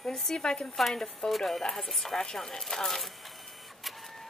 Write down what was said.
I'm going to see if I can find a photo that has a scratch on it.